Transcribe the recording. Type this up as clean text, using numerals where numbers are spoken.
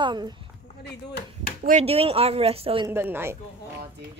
What are you doing? We're doing arm wrestle in the night. Oh, dude.